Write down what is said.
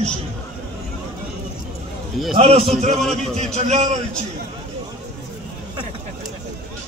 Danas su trebali biti Čevljanovići.